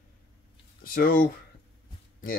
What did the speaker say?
So, yeah.